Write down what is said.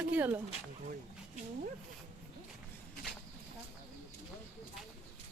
কি হলো?